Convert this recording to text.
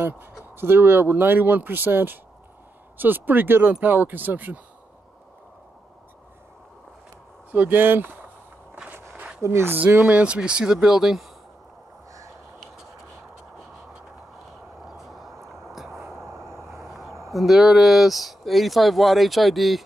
So there we are, we're 91%. So it's pretty good on power consumption. So again, let me zoom in so we can see the building. And there it is, the 85 watt HID.